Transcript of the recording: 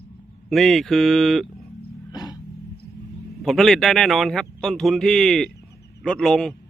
นี่คือ ผลผลิตได้แน่นอนครับ ต้นทุนที่ ลดลง